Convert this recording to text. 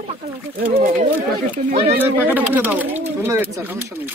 প্যাকেটটা খুলে দাও, সমস্যা নেই।